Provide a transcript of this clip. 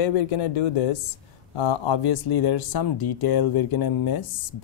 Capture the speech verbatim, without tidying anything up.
We're gonna do this. Uh, obviously there's some detail we're gonna miss.